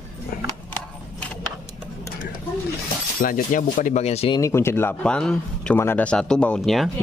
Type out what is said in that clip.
Selanjutnya buka di bagian sini, ini kunci 8, cuman ada satu bautnya.